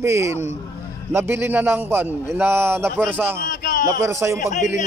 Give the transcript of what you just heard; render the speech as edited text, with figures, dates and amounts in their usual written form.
Sabihin, nabili na ng kwan, na pwersa yung pagbili.